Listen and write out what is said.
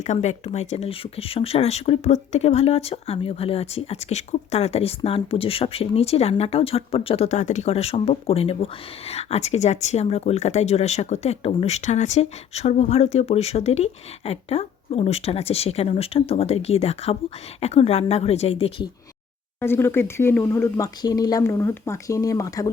Welcome back to my channel সুখের সংসার। আশা করি প্রত্যেকে ভালো আছো, আমিও ভালো আছি। আজকে খুব তাড়াতাড়ি স্নান পুজো সব সেরে নিয়েছি, রান্নাটাও ঝটপট যত তাড়াতাড়ি করা সম্ভব করে নেব। আজকে যাচ্ছি আমরা কলকাতায় জোড়াসাঁকোতে একটা অনুষ্ঠান আছে, সর্বভারতীয় পরিষদেরই একটা অনুষ্ঠান আছে, সেখানে অনুষ্ঠান তোমাদের গিয়ে দেখাবো। এখন রান্নাঘরে যাই দেখি। মাছগুলোকে ধুয়ে নুন হলুদ মাখিয়ে নিলাম। নুন হলুদ মাখিয়ে নিয়ে মাথাগুলো